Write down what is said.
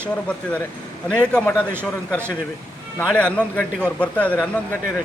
ಬರ್ತಿದ್ದಾರೆ. ಅನೇಕ ಮಠಾಧೀಶರನ್ನು ಕರೆಸಿದ್ದೀವಿ. ನಾಳೆ 11 ಗಂಟೆಗೆ ಅವ್ರು ಬರ್ತಾ ಇದ್ದಾರೆ. 11 ಗಂಟೆಗೆ.